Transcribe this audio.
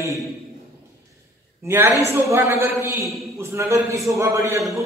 न्यारी शोभा नगर की, उस नगर की शोभा बड़ी अद्भुत।